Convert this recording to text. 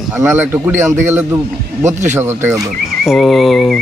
আর নাহলে একটা কুড়ি আনতে গেলে তো 32,000 টাকা দরকার। ও।